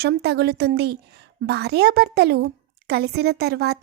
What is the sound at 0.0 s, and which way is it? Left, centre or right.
A woman's voice, right.